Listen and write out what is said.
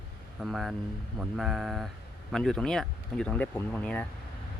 ประมาณหมุนมา มันอยู่ตรงนี้แหละมันอยู่ตรงเล็บผมตรงนี้นะ